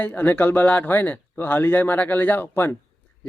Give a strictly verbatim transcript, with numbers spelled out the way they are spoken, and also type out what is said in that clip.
અને કલબલાટ હોય ને તો હાલી જાય મારા કલે જાઓ, પણ.